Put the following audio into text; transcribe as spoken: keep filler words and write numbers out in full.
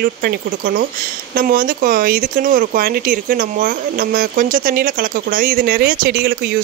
Dilute பண்ணி கொடுக்கணும். நம்ம வந்து இதுக்குன்னு ஒரு குவான்டிட்டி இருக்குது. நம்ம நம்ம கொஞ்சம் தண்ணியில் கலக்கக்கூடாது. இது நிறைய செடிகளுக்கு யூஸ்.